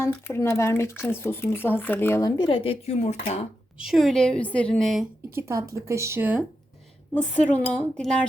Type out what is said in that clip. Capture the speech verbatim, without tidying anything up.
Fırına vermek için sosumuzu hazırlayalım. Bir adet yumurta. Şöyle üzerine iki tatlı kaşığı mısır unu, diler.